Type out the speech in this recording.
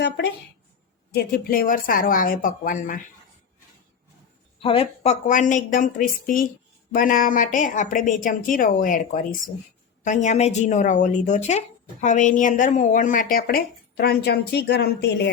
આપણે, જેથી ફ્લેવર સારો આવે પકવાનમાં. હવે પકવાનને એકદમ ક્રિસ્પી બનાવવા માટે આપણે 2 ચમચી રવો એડ કરીશું. તો અહીંયા મેં ઝીણો રવો લીધો છે. હવે એની અંદર મોવણ માટે આપણે 3 ચમચી ગરમ તેલ.